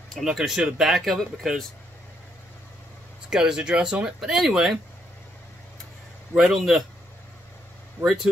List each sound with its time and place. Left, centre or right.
0.2 s speech: centre
3.3 s speech: centre
6.3 s speech: centre
8.0 s speech: centre